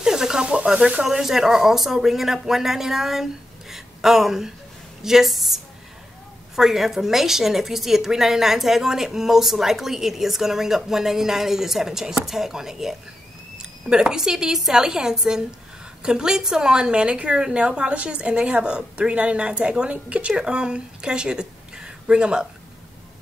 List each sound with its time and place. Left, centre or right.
0.0 s speech: centre
0.7 s a woman's voice: right
1.0 s a woman's voice: centre
3.7 s a sound: centre
5.0 s a woman's voice: centre